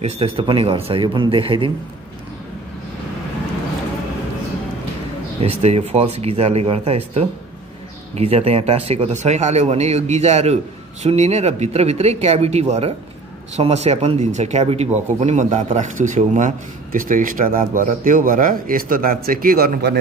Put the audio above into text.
यस्तो यस्तो पनि गर्छ, यो पनि देखाइदिउँ। यस्तो यो फल्स गिजाले गर्दा यस्तो गिजा त यहाँ टाँसिएको त छैन, फाल्यो भने यो गिजाहरू सुन्निने र भित्रभित्रै क्याभिटी भएर समस्या पनि दिन्छ। क्याभिटी भएको पनि म दाँत राख्छु छेउमा, त्यस्तो एक्स्ट्रा दाँत भएर। त्यो भएर यस्तो दाँत चाहिँ के गर्नुपर्ने।